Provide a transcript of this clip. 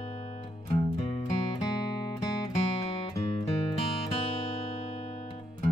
(no speech)